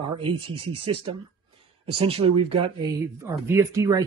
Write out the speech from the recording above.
Our ATC system. Essentially, we've got our VFD right